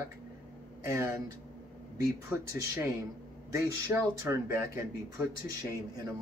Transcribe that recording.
And be put to shame. They shall turn back and be put to shame in a